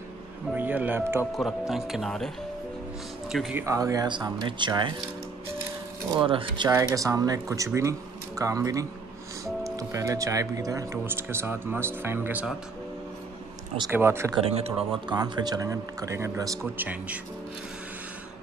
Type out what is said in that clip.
भैया लैपटॉप को रखते हैं किनारे, क्योंकि आ गया है सामने चाय, और चाय के सामने कुछ भी नहीं, काम भी नहीं। तो पहले चाय पीते हैं टोस्ट के साथ, मस्त फैन के साथ। उसके बाद फिर करेंगे थोड़ा बहुत काम, फिर चलेंगे करेंगे ड्रेस को चेंज।